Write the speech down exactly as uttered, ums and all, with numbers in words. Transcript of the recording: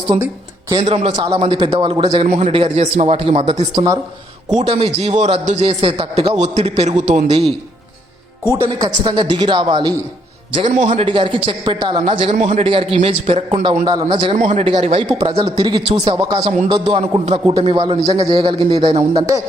వస్తుంది. కేంద్రంలో చాలామంది పెద్దవాళ్ళు కూడా జగన్మోహన్ రెడ్డి గారు చేస్తున్న వాటికి మద్దతు ఇస్తున్నారు. కూటమి జీవో రద్దు చేసేటట్టుగా ఒత్తిడి పెరుగుతోంది. కూటమి ఖచ్చితంగా దిగి రావాలి. జగన్మోహన్ రెడ్డి గారికి చెక్ పెట్టాలన్నా, జగన్మోహన్ రెడ్డి గారికి ఇమేజ్ పెరగకుండా ఉండాలన్నా, జగన్మోహన్ రెడ్డి గారి వైపు ప్రజలు తిరిగి చూసే అవకాశం ఉండొద్దు అనుకుంటున్న కూటమి వాళ్ళు నిజంగా చేయగలిగింది ఏదైనా ఉందంటే.